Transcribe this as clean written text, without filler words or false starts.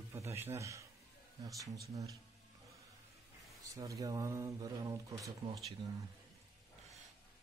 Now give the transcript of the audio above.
Gruppadoshlar, yaxshimisizlar? Sizlarga mana bir anod ko'rsatmoqchi edim.